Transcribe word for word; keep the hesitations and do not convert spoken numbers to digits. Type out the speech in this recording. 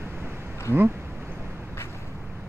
Mm.